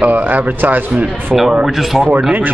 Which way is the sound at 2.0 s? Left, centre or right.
Right.